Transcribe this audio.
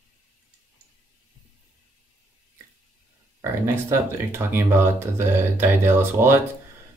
All right, next up, they're talking about the Daedalus wallet.